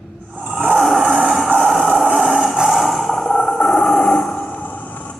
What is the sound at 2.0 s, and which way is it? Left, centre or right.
Vehicle, centre.